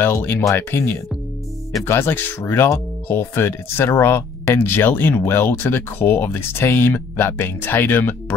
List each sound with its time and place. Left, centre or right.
0.0 s speech: left